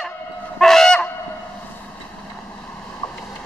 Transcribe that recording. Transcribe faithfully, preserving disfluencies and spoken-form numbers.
(no speech)